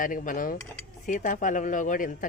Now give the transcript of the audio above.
దానికి మనం సీతాఫలంలో కూడా ఇంత.